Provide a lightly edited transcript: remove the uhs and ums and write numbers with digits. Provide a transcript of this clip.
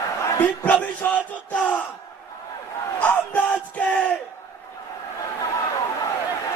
বিপ্লবী সহযোদ্ধা, আমরা আজকে।